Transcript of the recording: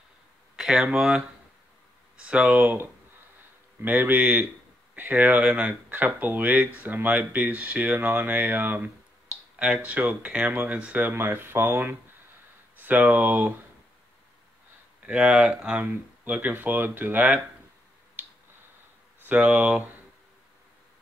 camera. So maybe here in a couple weeks I might be shooting on a actual camera instead of my phone. So yeah, I'm looking forward to that. So.